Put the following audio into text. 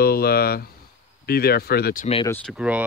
Be there for the tomatoes to grow.